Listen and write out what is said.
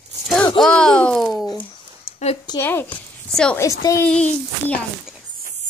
Oh. Okay. So if they pee on this.